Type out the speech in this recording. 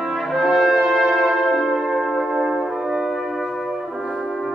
(no speech)